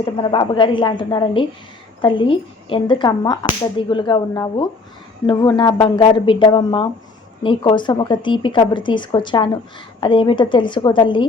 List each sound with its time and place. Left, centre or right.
0.0 s speech: centre